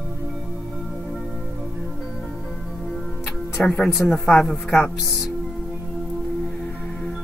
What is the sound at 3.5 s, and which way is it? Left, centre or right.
Speech, left.